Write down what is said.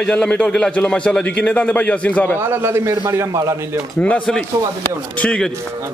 جان، لمی ٹور کے لے چلو۔ ماشاءاللہ جی، کنے دند بھائی یاسین صاحب ہے؟ مال اللہ دی مہربانی نال ماڑا نہیں لیاؤنا۔ نسلی۔ سو ودھ لیاؤنا۔ ٹھیک ہے جی۔